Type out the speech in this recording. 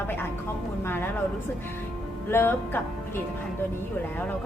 ไปอ่านข้อมูลมาแล้วเรารู้สึก love กับผลิตภัณฑ์ตัวนี้อยู่แล้วเรา